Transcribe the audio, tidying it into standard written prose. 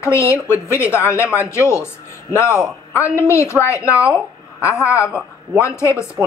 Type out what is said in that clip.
Clean with vinegar and lemon juice. Now, on the meat right now, I have 1 tablespoon.